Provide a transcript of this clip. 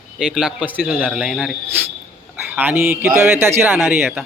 1,35,000ला येणार आहे. आणि किती वेताची राहणार आहे आता?